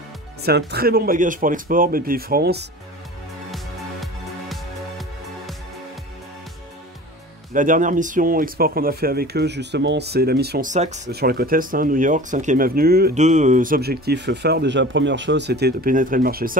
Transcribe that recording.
C'est un très bon bagage pour l'export, Bpifrance. La dernière mission export qu'on a fait avec eux, justement, c'est la mission Saks sur la côte Est, hein, New York, 5e avenue. Deux objectifs phares. Déjà, première chose, c'était de pénétrer le marché Saks.